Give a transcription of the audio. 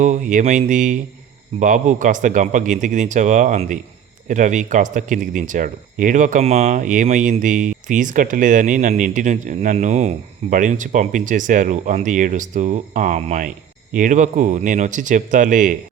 ఏమైంది బాబు, కాస్త గంప గింతికి దించవా అంది. రవి కాస్త కిందికి దించాడు. ఏడవకమ్మా, ఏమయ్యింది? ఫీజు కట్టలేదని నన్ను బడి నుంచి పంపించేశారు అంది ఏడుస్తూ ఆ అమ్మాయి. ఏడవకు, నేనొచ్చి చెప్తాలే.